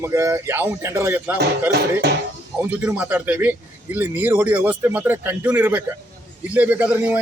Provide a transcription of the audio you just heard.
ನಮಗೆ ಯಾವ ಟೆಂಡರ್ ಆಗೈತಲ್ಲ ಅವ್ನು ಕರೆಸ್ರಿ, ಅವನ ಜೊತೆನೂ ಮಾತಾಡ್ತೇವಿ. ಇಲ್ಲಿ ನೀರು ಹೊಡಿಯೋ ವ್ಯವಸ್ಥೆ ಮಾತ್ರ ಕಂಟಿನ್ಯೂ ಇರ್ಬೇಕು. ಇಲ್ಲೇ ಬೇಕಾದ್ರೆ ನೀವು.